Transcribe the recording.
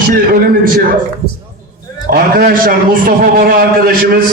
Önemli bir şey var. Arkadaşlar, Mustafa Bora arkadaşımız.